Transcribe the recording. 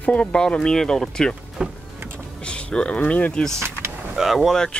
For about a minute or two. A minute is what actually.